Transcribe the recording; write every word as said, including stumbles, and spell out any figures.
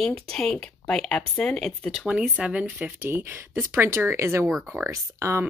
Inktank by Epson. It's the twenty-seven fifty. This printer is a workhorse. Um,